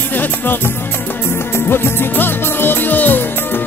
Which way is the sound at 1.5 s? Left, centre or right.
Left.